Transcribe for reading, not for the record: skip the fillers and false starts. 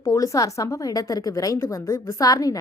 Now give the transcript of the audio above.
போலீசார் சம்பவ இடத்திற்கு விரைந்து வந்து விசாரணை.